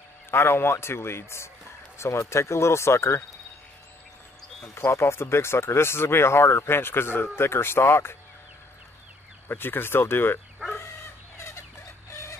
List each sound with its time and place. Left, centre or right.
0.3 s speech: left
4.7 s speech: left
9.5 s speech: left
10.6 s dog: centre
11.3 s fowl: left
12.1 s a sound: left